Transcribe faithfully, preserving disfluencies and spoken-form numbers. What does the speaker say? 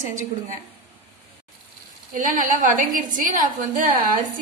செஞ்சு கொடுங்க. எல்லாம் நல்லா வதங்கிருச்சு. நான் இப்போ வந்து அரிசி.